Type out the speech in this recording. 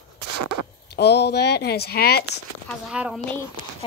All that has hats. Has a hat on me.